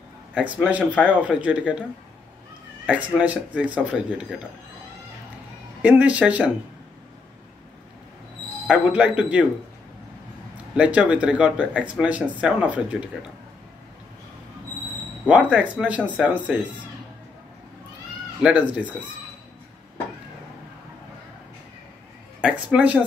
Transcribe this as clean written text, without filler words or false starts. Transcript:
Explanation 5 of Res Judicata, Explanation 6 of Res Judicata. In this session, I would like to give lecture with regard to explanation 7 of Res Judicata. What the explanation 7 says, let us discuss. Explanation